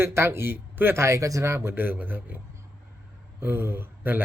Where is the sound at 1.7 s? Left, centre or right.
Right.